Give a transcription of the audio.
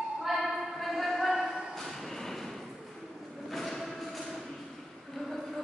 Come on, come on, come on, come on.